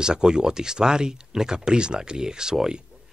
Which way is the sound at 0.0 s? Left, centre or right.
Right.